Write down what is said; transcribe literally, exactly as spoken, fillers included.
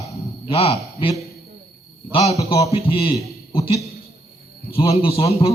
ญาติมิตร ได้ประกอบพิธีอุทิศ ส่วนกุศลผล